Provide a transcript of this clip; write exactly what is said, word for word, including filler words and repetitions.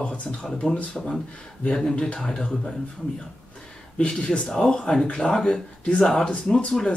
Verbraucherzentrale Bundesverband werden im Detail darüber informieren. Wichtig ist auch, eine Klage dieser Art ist nur zulässig,